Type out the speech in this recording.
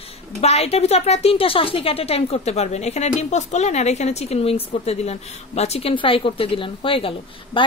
বা এটার ভিতরে আপনারা তিনটা শাসলিক এট এ টাইম করতে পারবেন। এখানে ডিম পোস্ট করলেন আর এখানে চিকেন উইংস করতে দিলেন বা চিকেন ফ্রাই করতে দিলেন, হয়ে গেল। বা।